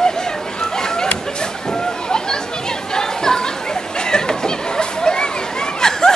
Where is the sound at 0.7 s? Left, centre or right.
Left.